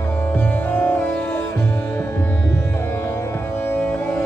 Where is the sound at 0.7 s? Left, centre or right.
Left.